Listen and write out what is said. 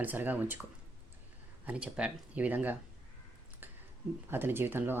తప్పనిసరిగా ఉంచుకో అని చెప్పాడు. ఈ విధంగా అతని జీవితంలో.